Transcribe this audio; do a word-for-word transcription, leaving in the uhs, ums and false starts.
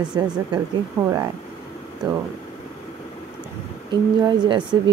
ऐसे ऐसे करके हो रहा है। तो इंजॉय जैसे भी।